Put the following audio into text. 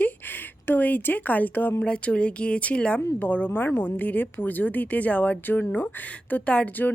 তো এই যে কাল তো আমরা চলে গিয়েছিলাম বড়মার মন্দিরে পুজো দিতে যাওয়ার জন্য, তো তার জন্য।